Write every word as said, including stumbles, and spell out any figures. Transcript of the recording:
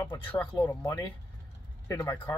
Dump a truckload of money into my car.